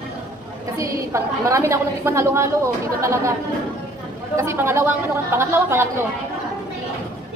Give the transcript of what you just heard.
Kasi marami na ako natikman halo-halo, oh, dito talaga. Kasi pangalawang, ano, pangatlo.